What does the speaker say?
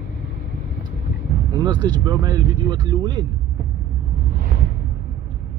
والناس اللي تبعوا معايا الفيديوهات الأولين.